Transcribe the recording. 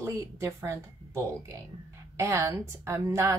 Different ball game. And I'm not